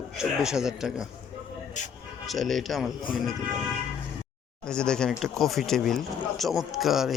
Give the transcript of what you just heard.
24,000 টাকা। চাইলে এটা আমাদের থেকে নিতে পারেন। এই যে দেখেন একটা কফি টেবিল, চমৎকার।